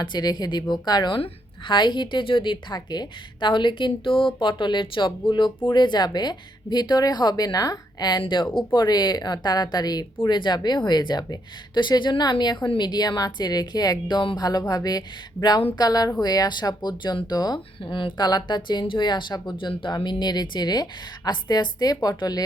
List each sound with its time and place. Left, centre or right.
0.0 s speech: left
1.6 s a woman's voice: left
5.6 s speech: left
10.2 s speech: left